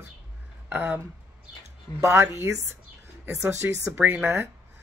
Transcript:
bodies, especially Sabrina.